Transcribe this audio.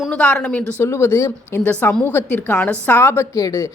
முன்னுதாரணம் என்று சொல்லுவது இந்த சமூகத்திற்கான சாபக்கேடு.